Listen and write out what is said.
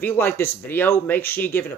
If you like this video, make sure you give it a